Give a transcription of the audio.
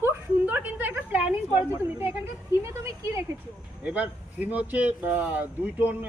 খুব সুন্দর কিন্তু একটা প্ল্যানিং করেছো তুমি। তো এখানকার থিমে তুমি কি রেখেছো? এবার থিম হচ্ছে 2 টন।